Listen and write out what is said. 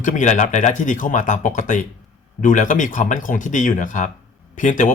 ก็มีรายรับรายได้ที่ดีเข้ามาตามปกติ ดูแล้วก็มีความมั่นคงที่ดีอยู่นะครับ เพียงแต่ว่า